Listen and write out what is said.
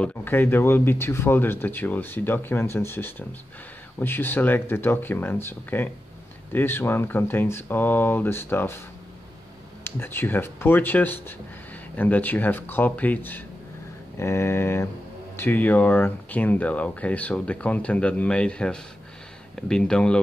Okay, there will be two folders that you will see, documents and systems. Once you select the documents, okay, this one contains all the stuff that you have purchased and that you have copied to your Kindle. Okay, so the content that may have been downloaded.